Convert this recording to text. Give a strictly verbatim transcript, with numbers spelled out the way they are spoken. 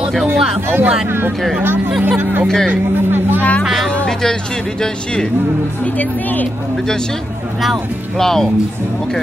ตัวขวด 오케이. 오케이. ช้าง 리젠시, 리젠시. รีเจนซี่ 리젠시? เรา 라오. 오케이.